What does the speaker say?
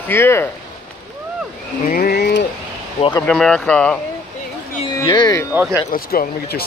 Here. Welcome to America. Thank you. Yay. Okay, let's go. Let me get your.